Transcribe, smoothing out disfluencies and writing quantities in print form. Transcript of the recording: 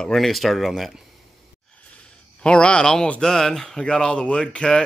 We're going to get started on that. All right, almost done. I got all the wood cut.